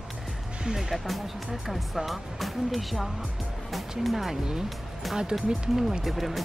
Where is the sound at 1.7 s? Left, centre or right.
Centre.